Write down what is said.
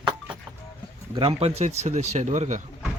ग्रामपंचायत सदस्य आहेत बरं का.